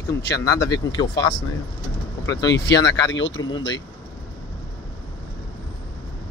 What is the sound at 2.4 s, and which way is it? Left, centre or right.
Speech, left.